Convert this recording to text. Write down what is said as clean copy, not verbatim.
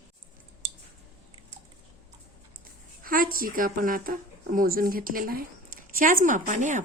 हा चीक आपण आता मोजून घेतलेला आहे. ह्याच मापाने.